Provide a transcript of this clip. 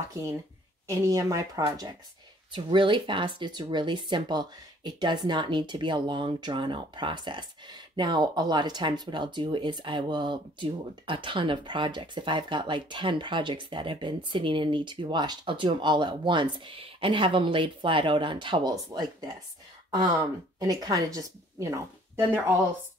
Any of my projects. It's really fast. It's really simple. It does not need to be a long, drawn out process. Now, a lot of times what I'll do is I will do a ton of projects. If I've got like 10 projects that have been sitting and need to be washed, I'll do them all at once and have them laid flat out on towels like this. And it kind of just, you know, then they're all